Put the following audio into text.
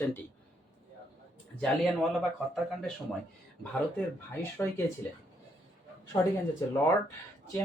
জালিয়ানওয়ালাবাগ হত্যাকাণ্ডের সময় ভারতের ভাইসরয় কে ছিলেন? সঠিক অ্যান্সার হচ্ছে লর্ড।